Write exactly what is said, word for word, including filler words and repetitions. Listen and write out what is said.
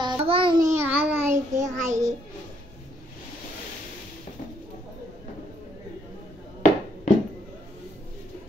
आबानी आ रही।